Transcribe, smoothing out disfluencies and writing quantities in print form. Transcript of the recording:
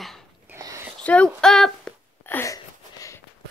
So,